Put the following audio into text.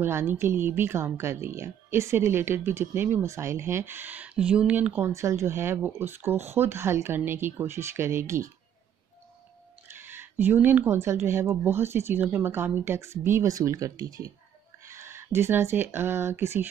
हुक्मरानी के लिए भी काम कर रही है। इससे रिलेटेड भी जितने भी मसाइल हैं, यूनियन कौंसल जो है वो उसको ख़ुद हल करने की कोशिश करेगी। यूनियन कौंसल जो है वो बहुत सी चीज़ों पे मकामी टैक्स भी वसूल करती थी, जिस तरह से किसी।